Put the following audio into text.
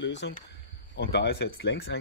Lösung. Und da ist er jetzt längs.